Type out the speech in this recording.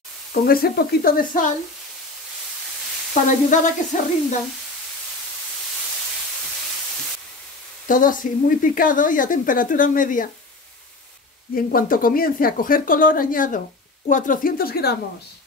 Con ese poquito de sal para ayudar a que se rindan. Todo así, muy picado y a temperatura media. Y en cuanto comience a coger color, añado 400 gramos.